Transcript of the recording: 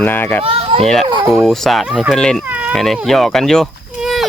นากับนี่แหละปูสาดให้เพื่อนเล่นอันนี้หยอกกันอยู่.